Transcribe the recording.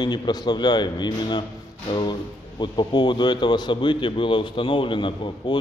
Ныне прославляем. Именно вот по поводу этого события было установлено.